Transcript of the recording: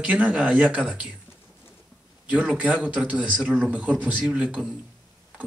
Quien haga, allá cada quien. Yo lo que hago trato de hacerlo lo mejor posible con